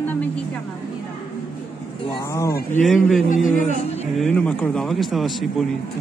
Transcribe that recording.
Mexicana, mira. Wow, bienvenidos. No me acordaba que estaba así bonito.